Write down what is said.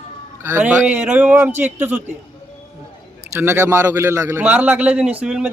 काय? आणि रवी मामा आमचे एकटेच होते. त्यांना काय मार वगैरे लागलं का? मार लागले त्यांनी सिव्हिलमध्ये.